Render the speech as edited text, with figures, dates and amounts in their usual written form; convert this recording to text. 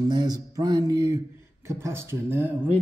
And there's a brand new capacitor in there.